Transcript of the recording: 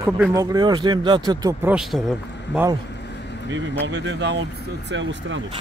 Kako bi mogli još da im date tu prostor, malo? Mi bi mogli da im damo celu stranu.